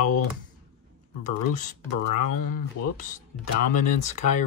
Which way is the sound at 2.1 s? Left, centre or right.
Left.